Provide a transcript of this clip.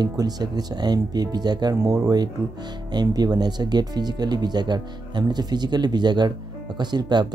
खोलिसकेको छ। IMPay Visa card, more way to IMPay भनेको छ। Get physically visa card, हामीले चाहिँ physically visa card कसरी प्राप्त।